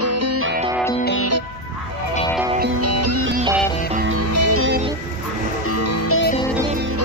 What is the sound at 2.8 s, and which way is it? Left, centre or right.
Music, right.